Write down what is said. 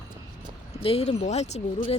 내일은 뭐 할지 모르겠.